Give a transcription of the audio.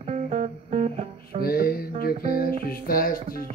Spend your cash as fast as